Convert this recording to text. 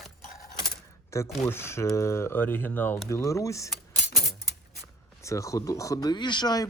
Також оригінал Білорусь. Це ходові шайби.